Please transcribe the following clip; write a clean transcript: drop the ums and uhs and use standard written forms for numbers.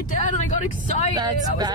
Dad and I got excited. That's